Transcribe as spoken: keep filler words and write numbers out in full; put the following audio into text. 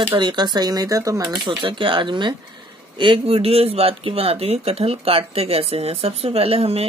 तरीका सही नहीं था, तो मैंने सोचा कि आज मैं एक वीडियो इस बात की बनाती हूँ कटहल काटते कैसे हैं। सबसे पहले हमें।